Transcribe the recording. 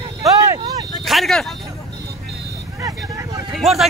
ओए खाली कर। मोटरसाइकिल।